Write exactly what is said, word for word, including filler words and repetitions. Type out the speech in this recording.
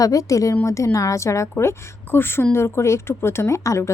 তেলের মধ্যে নাড়াচাড়া করে খুব সুন্দর করে একটু প্রথমে আলুটা।